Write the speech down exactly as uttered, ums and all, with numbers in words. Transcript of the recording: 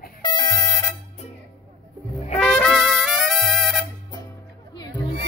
(no speech)